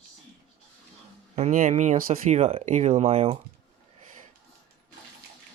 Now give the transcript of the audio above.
No nie, Minions of Evil mają.